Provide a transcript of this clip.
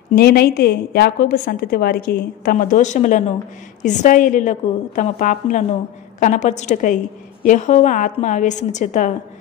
నేనైతే యాకోబు సంతతి వారికి తమ దోషములను, ఇశ్రాయేలీయులకు తమ పాపములను కనపరచుటకై యెహోవా ఆత్మ ఆవేశము చేత.